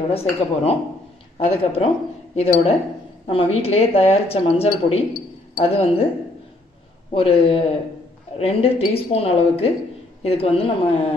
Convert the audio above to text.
இதோட சேர்க்க போகிறோம். அதுக்கப்புறம் இதோட நம்ம வீட்டிலேயே தயாரித்த மஞ்சள் பொடி அது வந்து ஒரு 2 டீஸ்பூன் அளவுக்கு இதுக்கு வந்து நம்ம.